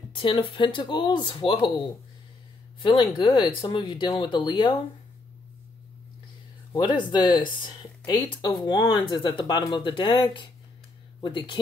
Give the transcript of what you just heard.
Ten of Pentacles. Whoa. Feeling good. Some of you dealing with a Leo. What is this? Eight of Wands is at the bottom of the deck with the